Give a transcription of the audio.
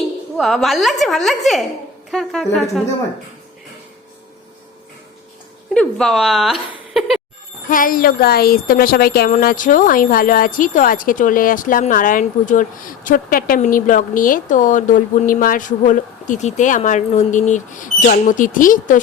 বাবা, ভাল লাগছে, ভাল লাগছে। খা খা খা খা। বাবা। হ্যালো গাইস, তোমরা সবাই কেমন আছো? আমি ভালো আছি। তো আজকে চলে আসলাম নারায়ণ পুজোর ছোট্ট একটা মিনি ব্লগ নিয়ে। তো দোল পূর্ণিমার শুভ তিথিতে আমার নন্দিনীর জন্মতিথি, তো।